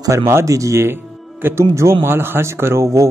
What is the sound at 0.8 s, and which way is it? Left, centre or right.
Music, right.